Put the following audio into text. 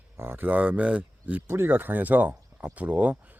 그 다음에 이 뿌리가 강해서 앞으로